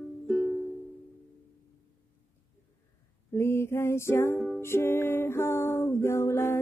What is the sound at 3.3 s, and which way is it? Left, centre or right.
Music, left.